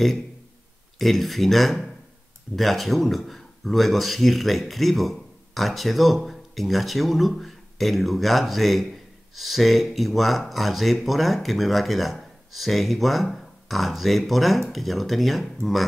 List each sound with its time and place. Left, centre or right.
0.9 s speech: centre